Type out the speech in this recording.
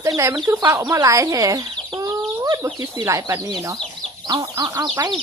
จังไดมันคือฟักออกมาหลายแท้โอ้ยบ่คิดสิหลายปานนี้เนาะเอาเอาเอาไป